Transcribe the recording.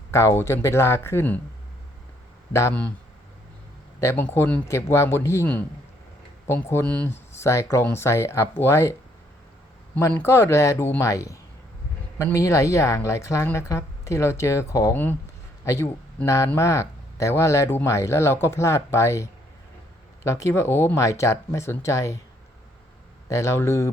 เก่าจนเป็นราขึ้น ดำ แต่บางคนเก็บวางบนหิ้ง บางคนใส่กล่องใส่อับไว้ มันก็แลดูใหม่ มันมีหลายอย่างหลายครั้งนะครับ ที่เราเจอของอายุนานมาก แต่ว่าแลดูใหม่แล้วเราก็พลาดไป เราคิดว่าโอ้ใหม่จัดไม่สนใจ แต่เราลืม